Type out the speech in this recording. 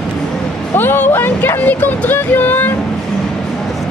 Oh, en Candy komt terug, jongen.